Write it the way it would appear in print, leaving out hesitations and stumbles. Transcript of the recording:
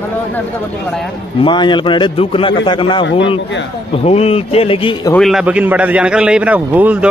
ᱢᱟ ᱧᱮᱞ ᱯᱮ, ᱟᱹᱰᱤ ᱫᱩᱠ ᱨᱮᱱᱟᱜ ᱠᱟᱛᱷᱟ ᱠᱟᱱᱟ᱾ ᱦᱩᱞ ᱪᱮᱫ ᱞᱟᱹᱜᱤᱫ ᱦᱩᱭ ᱞᱮᱱᱟ ᱵᱟᱹᱠᱤᱱ ᱵᱟᱲᱟᱭᱟ᱾ ᱡᱟᱱᱠᱟᱨᱤ ᱞᱟᱹᱭ ᱵᱮᱱᱟ, ᱦᱩᱞ ᱫᱚ᱾